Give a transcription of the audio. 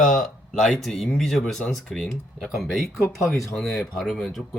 Light Invisible Sunscreen. 약간 메이크업 하기 전에 바르면 조금.